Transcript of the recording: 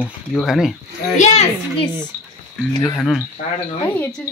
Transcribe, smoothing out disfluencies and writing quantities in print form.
यो खाने? Yes, this. यो खानु न।